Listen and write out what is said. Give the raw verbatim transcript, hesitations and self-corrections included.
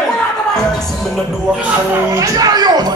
Like me no do action.